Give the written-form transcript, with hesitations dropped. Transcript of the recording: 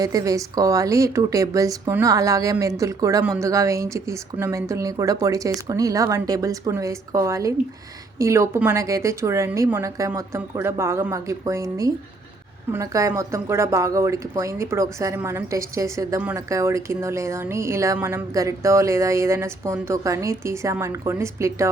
అయితే వేసుకోవాలి 2 table spoon. అలాగే మెంతులు కూడా ముందుగా వేయించి తీసుకున్న మెంతుల్ని కూడా పొడి చేసుకొని ఇలా 1 టేబుల్ స్పూన్ వేసుకోవాలి. ఈ లోపు మనకైతే చూడండి మునక్కాయ మొత్తం కూడా బాగా మగ్గిపోయింది. మునక్కాయ మొత్తం కూడా బాగా ఉడికిపోయింది. ఇప్పుడు ఒకసారి మనం టెస్ట్ చేసేద్దాం మునక్కాయ ఉడికిందో లేదో అని. ఇలా మనం గరిటతో లేదా ఏదైనా స్పూన్తో కానీ తీసామనుకోండి స్ప్లిట్.